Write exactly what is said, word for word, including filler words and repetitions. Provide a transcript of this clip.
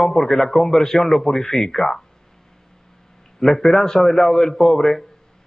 Porque la conversión lo purifica. La esperanza del lado del pobre.